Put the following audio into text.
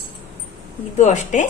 ಇದು ಅಷ್ಟೇ.